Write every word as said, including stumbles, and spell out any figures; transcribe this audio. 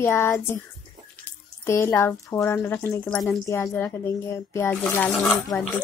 प्याज तेल और फोरन रखने के बाद हम प्याज रख देंगे। प्याज लाल होने के बाद।